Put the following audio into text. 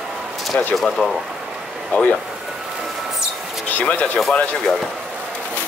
你石斑多无？阿伟啊，想欲食石斑，咱手举。